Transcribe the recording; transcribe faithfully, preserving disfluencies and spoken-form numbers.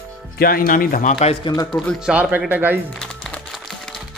क्या इनामी धमाका है इसके अंदर। टोटल चार पैकेट है गाइज।